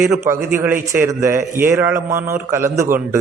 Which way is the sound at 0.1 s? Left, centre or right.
Centre.